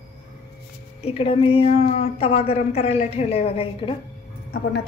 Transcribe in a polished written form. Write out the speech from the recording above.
इकडं मी तवा गरम करायला ठेवला आहे बघा. इकडं आपण.